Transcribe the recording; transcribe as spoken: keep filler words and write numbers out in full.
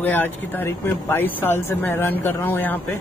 गया आज की तारीख में बाईस साल से मैं रन कर रहा हूँ यहाँ पे।